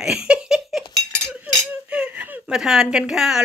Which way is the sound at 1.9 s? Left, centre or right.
Centre.